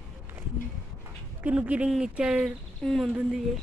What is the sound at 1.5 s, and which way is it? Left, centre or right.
Speech, centre.